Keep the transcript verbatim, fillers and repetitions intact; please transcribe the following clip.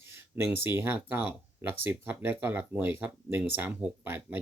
หนึ่ง สี่ ห้า เก้า หลักสิบครับและก็หลักหน่วยครับหนึ่ง สาม หก แปดมา